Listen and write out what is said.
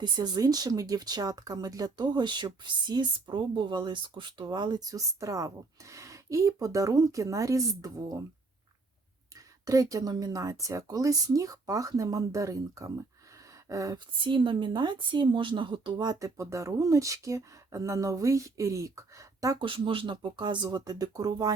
З іншими дівчатками для того, щоб всі спробували, скуштували цю страву. І подарунки на Різдво. Третя номінація "Коли сніг пахне мандаринками". В цій номінації можна готувати подаруночки на Новий рік. Також можна показувати декорування.